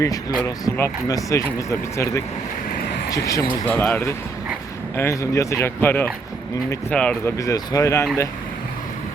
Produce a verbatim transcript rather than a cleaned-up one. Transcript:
Bin şükürler olsun Rabbime stajımızı da bitirdik. Çıkışımızı da verdik. En son yatacak paranın miktarı da bize söylendi.